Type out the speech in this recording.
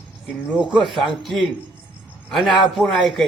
की लोक सांगतील आणि आपण ऐकायचं.